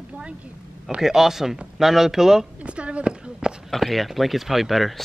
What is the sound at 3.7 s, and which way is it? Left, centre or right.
Speech, centre.